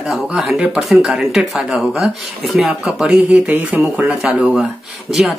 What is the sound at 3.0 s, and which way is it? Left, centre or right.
Speech, centre.